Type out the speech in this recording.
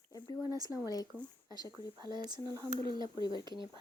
Everyone, আসসালামু আলাইকুম। আশা করি ভালো আছেন। আলহামদুলিল্লাহ, পরিবারকে নিয়ে।